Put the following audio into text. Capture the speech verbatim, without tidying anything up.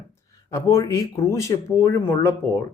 അപ്പോൾ ഈ ക്രൂശ് എപ്പോഴും ഉള്ളപ്പോൾ.